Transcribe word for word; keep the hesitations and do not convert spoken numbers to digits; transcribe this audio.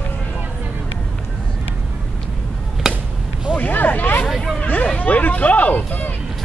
Oh yeah! Yeah! Way to go!